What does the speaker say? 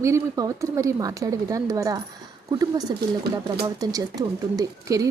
మీరు మీ ప్రవర్తన మరియు మాట్లాడే విధానం ద్వారా కుటుంబ సభ్యులను కూడా ప్రభావితం చేస్తూ ఉంటుంది. కెరీర్.